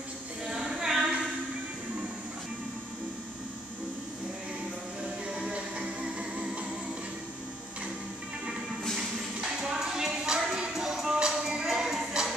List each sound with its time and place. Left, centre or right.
0.5 s a sound: centre
5.5 s music: centre
8.9 s music: centre